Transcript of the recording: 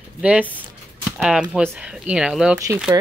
This was, you know, a little cheaper.